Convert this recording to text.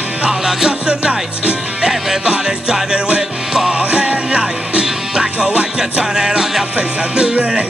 All across the night, everybody's driving with four headlights. Black or white, you turn it on your face and new.